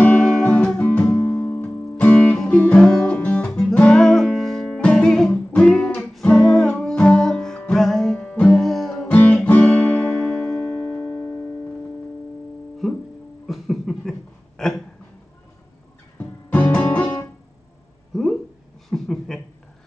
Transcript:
Maybe now, love, maybe we found love right where we are. Hmm? Hmm?